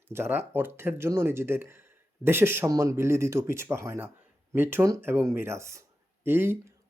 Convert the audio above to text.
যারা অর্থের জন্য নিজেদের দেশের সম্মান বিলিয়ে দিতেও পিছপা হয় না। মিঠুন এবং মিরাজ এই।